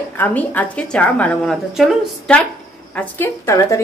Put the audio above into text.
আমি আজকে চা বানাবো না। তো চলুন স্টার্ট, আজকে তাড়াতাড়ি।